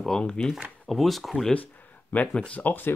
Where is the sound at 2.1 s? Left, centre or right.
Left.